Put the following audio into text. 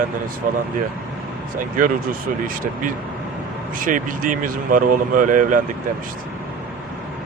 Evlendiniz falan diye. Sen görücü usulü işte bir şey bildiğimiz mi var oğlum, öyle evlendik demişti.